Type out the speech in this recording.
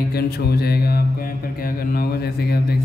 Icon show हो जाएगा। आपको यहाँ पर क्या करना होगा, जैसे कि आप देख।